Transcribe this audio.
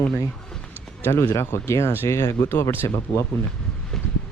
નહીં, ચાલુ જ રાખો. ક્યાં છે ગોતવા પડશે બાપુ, બાપુને.